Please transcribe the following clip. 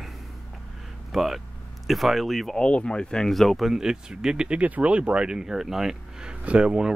But if I leave all of my things open, it gets really bright in here at night. So I have one over.